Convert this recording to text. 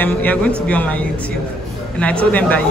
You're going to be on my YouTube, and I told them that.